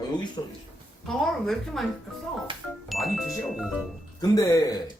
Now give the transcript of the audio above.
여기 있어, 여기 있어. 방어를 왜 이렇게 많이 시켰어? 많이 드시라고. 근데.